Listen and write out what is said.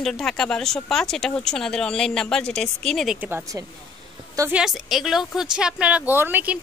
ঢাকা 1205। এটা হচ্ছে ওনাদের অনলাইন নাম্বার, যেটা স্ক্রিনে দেখতে পাচ্ছেন। তো ভিউয়ার্স, এগুলো হচ্ছে আপনারা গরমে কিন্তু।